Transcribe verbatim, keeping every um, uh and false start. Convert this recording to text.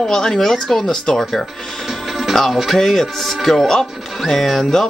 Well, anyway, let's go in the store here. Okay, let's go up and up.